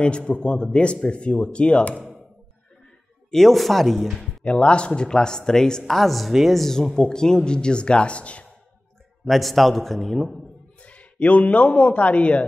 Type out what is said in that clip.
Por conta desse perfil aqui, ó, eu faria elástico de classe 3, às vezes um pouquinho de desgaste na distal do canino. Eu não montaria.